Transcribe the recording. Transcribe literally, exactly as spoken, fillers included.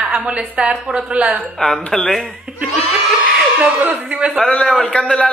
A molestar por otro lado. Ándale. No, pues así sí voy a estar. Árale, volcando el